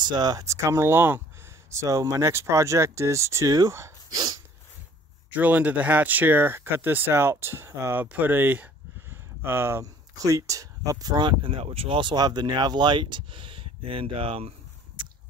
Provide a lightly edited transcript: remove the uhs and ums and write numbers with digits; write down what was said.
It's coming along. So my next project is to drill into the hatch here, cut this out, put a cleat up front, and that which will also have the nav light, and